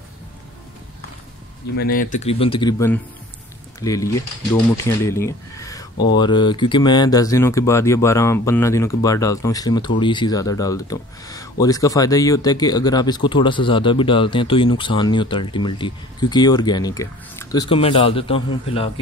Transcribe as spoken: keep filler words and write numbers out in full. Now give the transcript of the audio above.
ये मैंने तकरीबन तकरीबन ले लिए, दो मुट्ठियाँ ले ली हैं। और क्योंकि मैं दस दिनों के बाद या बारह पंद्रह दिनों के बाद डालता हूँ, इसलिए मैं थोड़ी सी ज़्यादा डाल देता हूँ। और इसका फ़ायदा ये होता है कि अगर आप इसको थोड़ा सा ज़्यादा भी डालते हैं तो ये नुकसान नहीं होता अल्टीमेटली, क्योंकि ये ऑर्गेनिक है। तो इसको मैं डाल देता हूँ फैला के।